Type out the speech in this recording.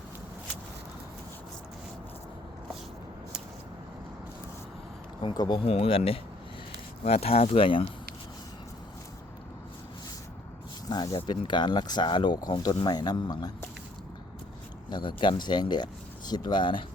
ผมก็บ่ฮู้คือกันเด้ ว่าทาเพื่อหยัง น่าจะเป็นการรักษาโรคของต้นไม้นำมั้งนะ แล้วก็กันแสงแดด คิดว่านะ